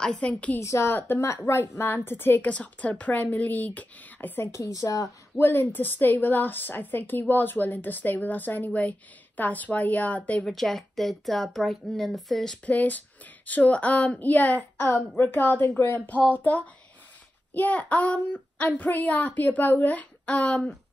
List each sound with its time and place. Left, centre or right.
0.0 s a woman's voice: centre
0.6 s a woman's voice: left
2.5 s a child's voice: left
4.7 s speech: left
5.4 s a woman's voice: left
10.4 s speech: centre
12.6 s a child's voice: left